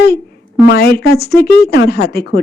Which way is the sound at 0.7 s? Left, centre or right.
Left.